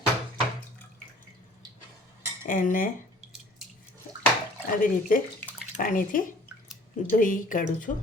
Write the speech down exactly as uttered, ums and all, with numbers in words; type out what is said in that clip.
એને આવી રીતે પાણીથી ધોઈ કાઢું છું.